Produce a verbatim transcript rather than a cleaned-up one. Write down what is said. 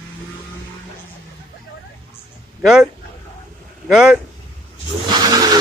Good. Good.